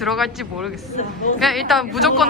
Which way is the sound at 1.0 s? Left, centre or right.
Left.